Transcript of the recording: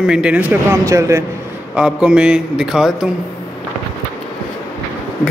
Maintenance का काम चल रहा है, आपको मैं दिखा देता हूँ।